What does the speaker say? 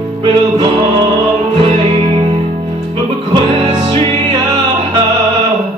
Right along the way from Equestria.